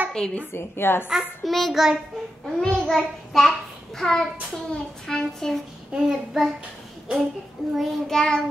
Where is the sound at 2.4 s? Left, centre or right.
Centre.